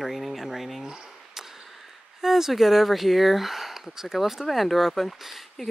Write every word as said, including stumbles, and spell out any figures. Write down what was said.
Raining and raining. As we get over here, looks like I left the van door open. You